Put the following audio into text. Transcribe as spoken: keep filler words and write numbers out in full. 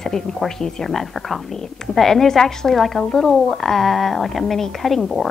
So you can of course use your mug for coffee. But and there's actually like a little, uh, like a mini cutting board.